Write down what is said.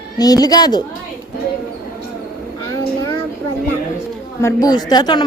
నీళ్ళు కాదు మరి బూస్తా.